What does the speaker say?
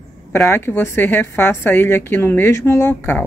Pra que você refaça ele aqui no mesmo local.